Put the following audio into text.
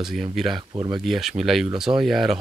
Az ilyen virágpor meg ilyesmi leül az aljára.